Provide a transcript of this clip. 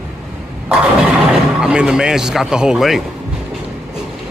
I mean, the man's just got the whole lane.